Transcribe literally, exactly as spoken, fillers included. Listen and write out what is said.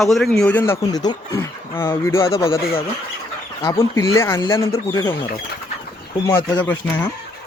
अगोदर एक नियोजन दाखवून देतो. व्हिडिओ आता बघतच आपण. आपण पिल्ले आणल्यानंतर कुठे ठेवणार आहोत, खूप महत्त्वाचा प्रश्न आहे हा.